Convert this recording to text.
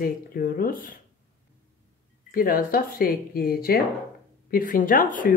Ekliyoruz. Biraz da su ekleyeceğim. Bir fincan suyu.